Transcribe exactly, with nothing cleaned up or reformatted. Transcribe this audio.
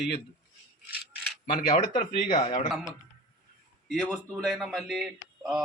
చెయ్యొద్దు. మనకి ఎవడిస్తారు ఫ్రీగా? ఎవడ నమ్మద్దు. ఏ వస్తువులైనా మళ్ళీ.